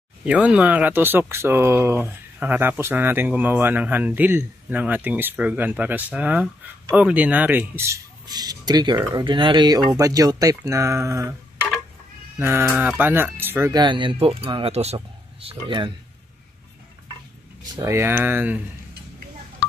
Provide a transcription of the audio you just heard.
Yun mga katusok, so nakatapos na natin gumawa ng handle ng ating spur gun para sa ordinary trigger, ordinary o Badjao type na pana spur gun. Yan po mga katusok. So ayan. So ayan.